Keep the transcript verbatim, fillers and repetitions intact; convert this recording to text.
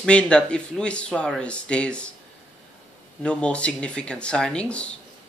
Mean that if Luis Suarez stays, no more significant signings.